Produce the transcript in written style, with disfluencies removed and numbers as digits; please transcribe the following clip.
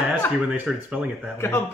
Ask you when they started spelling it that way.